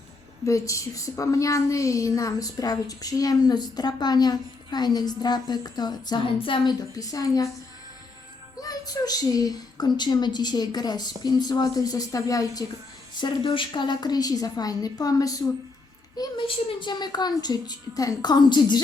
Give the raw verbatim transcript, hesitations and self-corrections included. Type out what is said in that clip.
Być wspomniany i nam sprawić przyjemność zdrapania fajnych zdrapek, to zachęcamy do pisania. No i cóż, i kończymy dzisiaj grę z pięć złotych. Zostawiajcie serduszka dla Krysi za fajny pomysł. I my się będziemy kończyć, ten, kończyć,